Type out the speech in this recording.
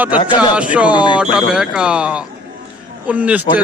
अच्छा शॉट अब है का 19।